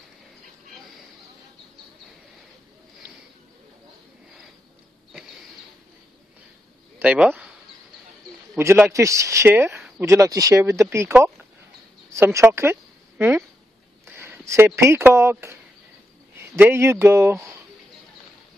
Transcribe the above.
Taiba, would you like to share? Would you like to share with the peacock some chocolate? Hmm? Say peacock, there you go.